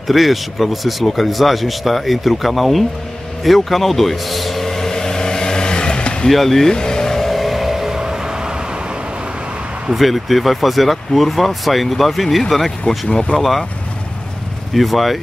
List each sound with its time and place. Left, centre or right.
0.1 s speech: centre
3.4 s vehicle: centre; by 6.2 s left
6.2 s speech: centre
6.7 s vehicle: centre
7.2 s music: centre
8.0 s vehicle: centre
9.9 s speech: centre
13.1 s speech: left
13.4 s speech: centre
14.7 s speech: centre